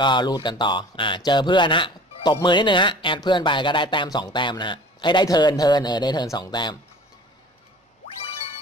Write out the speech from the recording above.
ก็รูดกันต่อ เจอเพื่อนนะตบมือนิดนึงฮะ add เพื่อนไปก็ได้แต้ม2แต้มนะฮะไอ้ได้ turn ได้ turn 2แต้ม